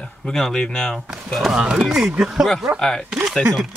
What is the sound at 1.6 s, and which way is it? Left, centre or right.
Speech, centre.